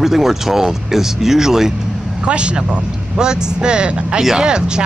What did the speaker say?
Everything we're told is usually questionable. Well, it's the idea of